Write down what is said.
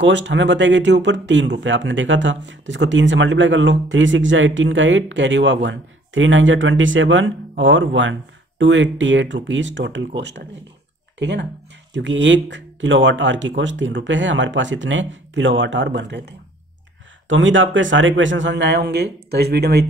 Cost हमें बताई गई थी ऊपर 3 रुपये, आपने देखा था, तो इसको 3 से मल्टीप्लाई कर लो, 3 6 जा 18 का 8 कैरी हुआ 1, 3 9 जा 27 और 1, 288 rupees total cost आ जाएगी, ठीक है ना, क्योंकि 1 किलोवाट आवर की कॉस्ट 3 रुपये है, हमारे पास इतने किलोवाट आवर बन रहे थे। तो उम्मीद आपके सारे क्वेश्चन समझ में आए होंगे। तो इस वीडियो में।